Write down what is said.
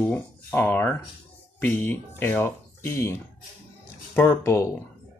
Purple. Purple.